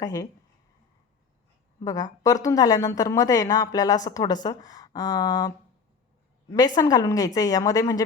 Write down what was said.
हे बघा, परतून झाल्यानंतर मध्ये ना आपल्याला असं थोडंसं बेसन घालून घ्यायचं आहे यामध्ये, म्हणजे.